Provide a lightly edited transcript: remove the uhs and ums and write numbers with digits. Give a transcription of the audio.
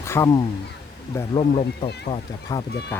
ค่ำแดดร่มลมตกก็จะภาพบรรยากาศ